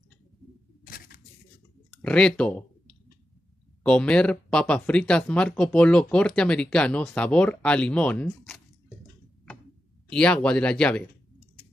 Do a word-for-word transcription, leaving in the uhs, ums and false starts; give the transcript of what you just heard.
Reto. Comer papas fritas Marco Polo corte americano sabor a limón y agua de la llave.